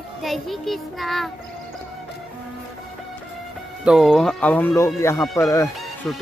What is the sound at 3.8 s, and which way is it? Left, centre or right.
Speech, centre.